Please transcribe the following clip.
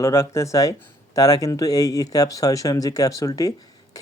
রাখতে চায়, তারা কিন্তু এই ইক্যাপ 600 mg ক্যাপসুলটি।